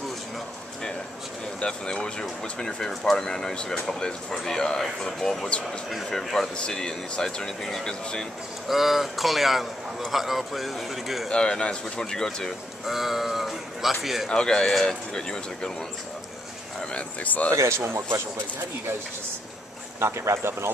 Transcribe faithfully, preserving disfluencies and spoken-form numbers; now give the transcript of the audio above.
You know. Yeah, yeah, definitely. What was your What's been your favorite part? I mean, I know you still got a couple days before the uh, for the bowl. What's, what's been your favorite part of the city? Any sites or anything you guys have seen? Uh, Coney Island, a little hot dog place is pretty good. All right, nice. Which one did you go to? Uh, Lafayette. Okay, yeah, you went to the good ones. So. All right, man. Thanks a lot. If I could ask you one more question, real quick. How do you guys just not get wrapped up in all